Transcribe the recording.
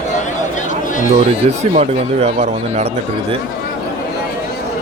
இந்த ஒரு ஜெர்சி மாட்டுக்கு வந்து வியாபாரம் வந்து நடந்துட்டு இருக்குது.